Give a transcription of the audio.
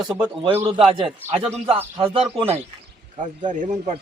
सोबत वयोवृद्ध आजा आहेत. आजा, तुमचा खासदार कोण आहे? खासदार हेमंत पाटील.